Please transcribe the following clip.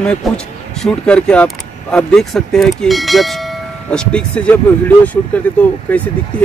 मैं कुछ शूट करके आप देख सकते हैं कि जब स्टिक से जब वीडियो शूट करते तो कैसे दिखती है।